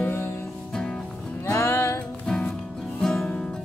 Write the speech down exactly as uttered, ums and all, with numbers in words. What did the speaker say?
Denganmu.